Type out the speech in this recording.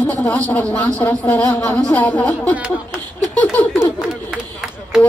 تاخدوا 10 من 10 بصراحة، ما شاء الله.